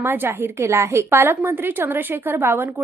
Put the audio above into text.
जाहीर केला आहे. पालकमंत्री चंद्रशेखर बावनकुळे.